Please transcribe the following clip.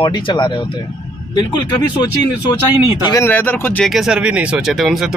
Audi चला रहे होते हैं। बिल्कुल, कभी सोचा ही नहीं था। इवन रेदर खुद जेके सर भी नहीं सोचे थे, उनसे तो।